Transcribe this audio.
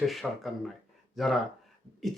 সরকার নয়, যারা।